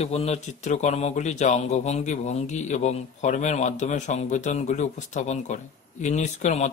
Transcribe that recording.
চিত্রকর্মগুলি যা অঙ্গভঙ্গি, ভঙ্গি এবং ফর্মের মাধ্যমে সংবেদনগুলি উপস্থাপন করে। ইউনেস্কোর মতে।